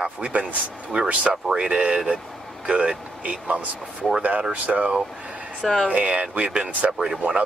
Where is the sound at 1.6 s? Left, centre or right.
Centre.